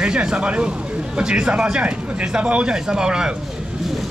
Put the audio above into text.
个啥300了，我一个300啥？我一个300好啥？300有人爱无？